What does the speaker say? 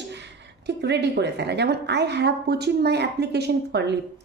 ঠিক রেডি করে ফেলা। যেমন I have put in my application for leave.